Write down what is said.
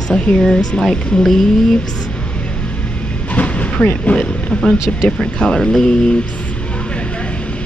So here's like leaves, print with a bunch of different color leaves.